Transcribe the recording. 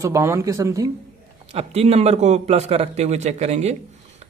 के समथिंग। अब 3 नंबर को प्लस का रखते हुए चेक करेंगे।